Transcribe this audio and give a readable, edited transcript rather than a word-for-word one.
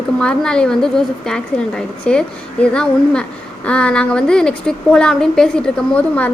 மறுநாளே வந்து ஜோசப்க்கு ஆக்சிடெண்ட் ஆகிடுச்சு. இதுதான் உண்மை. நாங்கள் வந்து நெக்ஸ்ட் வீக் போகலாம் அப்படின்னு பேசிகிட்டு இருக்கும் போது.